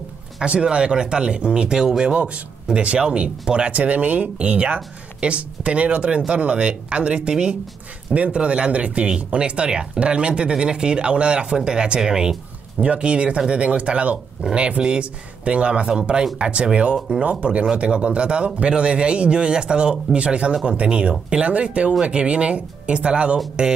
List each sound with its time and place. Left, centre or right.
0.4 s speech: right
2.1 s speech: right; by 12.4 s centre
12.8 s speech: right